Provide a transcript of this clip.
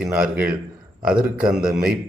பேசினார்கள். அதற்கு அந்த.